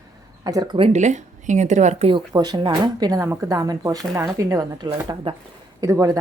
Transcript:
അജർക്ക് പ്രിൻറ്റിൽ ഇങ്ങനത്തെ ഒരു work yoke പോർഷനിലാണ്. പിന്നെ നമുക്ക് ദാമൻ പോർഷനിലാണ് പിന്നെ വന്നിട്ടുള്ളത് കേട്ടോ. അതാ ഇതുപോലെ.